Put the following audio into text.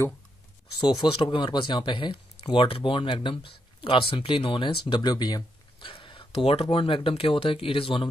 So first topic हमारे पास यहाँ पे है water borne macadam are simply known as WBM। तो water bond macadam क्या होता है कि it is one of